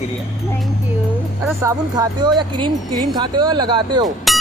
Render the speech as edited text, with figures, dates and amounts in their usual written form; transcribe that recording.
Thank you. अरे साबुन खाते हो या क्रीम खाते हो या लगाते हो?